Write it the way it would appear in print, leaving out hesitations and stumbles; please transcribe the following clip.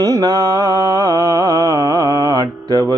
நாட்டவர்.